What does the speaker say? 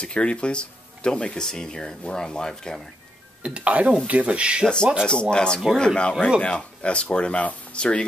Security, please. Don't make a scene here. We're on live camera. I don't give a shit what's going on. Escort him out right now. Escort him out. Sir, you